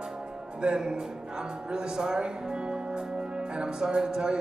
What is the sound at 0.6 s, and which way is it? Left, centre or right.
Speech, right.